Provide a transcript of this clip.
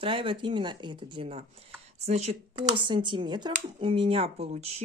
Устраивает именно эта длина. Значит, по сантиметрам у меня получилось.